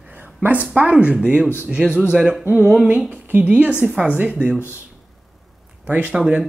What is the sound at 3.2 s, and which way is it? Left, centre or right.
Speech, right.